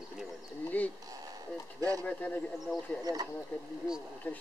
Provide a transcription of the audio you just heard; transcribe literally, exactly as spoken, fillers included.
اللي تبان مثلا بأنه فعلا حنا كنبنيو.